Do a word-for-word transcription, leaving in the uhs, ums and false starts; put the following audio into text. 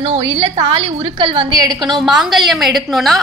இல்ல தாலி உருக்கல் வந்து எடுக்கணும், மாங்கல்யம் எடுக்கணும்னா.